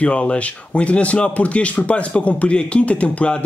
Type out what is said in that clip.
Violas. O internacional português prepara-se para cumprir a quinta temporada.